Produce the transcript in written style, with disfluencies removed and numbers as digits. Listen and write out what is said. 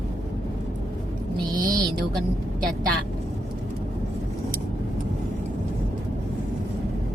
นี่ดูกันจะจะ